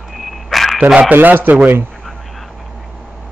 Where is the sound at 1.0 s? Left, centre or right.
Right.